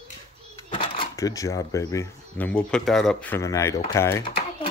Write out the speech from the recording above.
Good job, baby. And then we'll put that up for the night, okay? Okay.